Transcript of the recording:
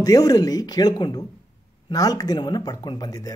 ದೇವರಲ್ಲಿ ಕೇಳಿಕೊಂಡು 4 ದಿನವನ್ನು ಪಡ್ಕೊಂಡು ಬಂದಿದ್ದೇವೆ.